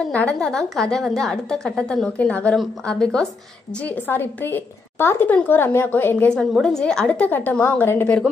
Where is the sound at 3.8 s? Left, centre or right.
Left.